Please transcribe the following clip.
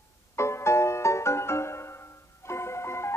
(no speech)